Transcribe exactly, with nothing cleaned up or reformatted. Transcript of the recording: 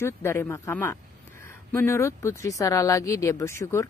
Dari mahkamah. Menurut Puteri Sarah lagi, dia bersyukur.